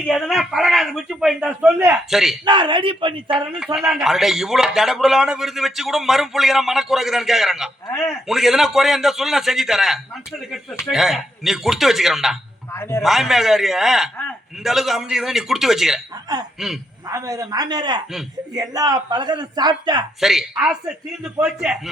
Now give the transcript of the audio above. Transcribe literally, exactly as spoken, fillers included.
எதனா பலகாரம் விட்டு போயிருந்தா சொல்லு, சரி, நான் ரெடி பண்ணி தரேன்னு சொன்னாங்க. அடடே, இவ்வளவு தடபுடலான விருது வச்சு கூட மரும் புள்ளிக்கிற மனக்குறைக்குதான்னு கேக்குறாங்க. ஆ, உனக்கு எதனா குறையா இருந்தா சொல்லு, நான் செஞ்சு தரேன். மனசுல கெட்ட சொல்லிட்டேன். ஏ, நீ கொடுத்து வச்சுக்கிறேன்டா. மாமியார, மாமியாரிய ஆ, இந்த அளவுக்கு அமைஞ்சுக்கிறேன், நீ கொடுத்து வச்சுக்கிற. ஆ, ம். மாமியார மாமியார ம். எல்லா பலகாரம் சாப்பிட்டா சரி, ஆசை தீர்ந்து போச்சு.